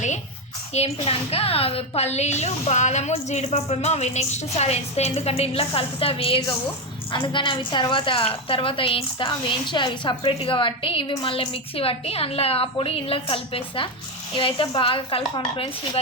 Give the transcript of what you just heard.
వేంపినాక అవి పల్లీలు, బాదము, జీడిపప్పు ఏమో అవి నెక్స్ట్ సారి వేస్తాయి. ఎందుకంటే ఇంట్లో కలిపితే అవి వేగవు, అందుకని అవి తర్వాత తర్వాత వేయించుతా. వేయించి అవి సపరేట్గా పట్టి ఇవి మళ్ళీ మిక్సీ పట్టి అందులో ఆ పొడి ఇంట్లో కలిపేస్తా. ఇవైతే బాగా కలిపాను ఫ్రెండ్స్. ఇవి.